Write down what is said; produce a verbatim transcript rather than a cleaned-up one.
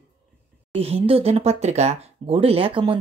The Hindu దినపత్రిక గుడి లేకముందు.